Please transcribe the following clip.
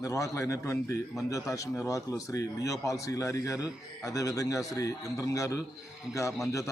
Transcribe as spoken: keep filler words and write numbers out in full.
నిర్వాహకులైనటువంటి మంజోతాశ్రమ నిర్వాహకులు శ్రీ లియోపాల్ సీలారి గారు, అదేవిధంగా శ్రీ ఇంద్రన్ గారు, ఇంకా మంజోత.